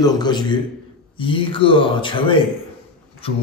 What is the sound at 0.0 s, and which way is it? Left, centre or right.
Speech, centre.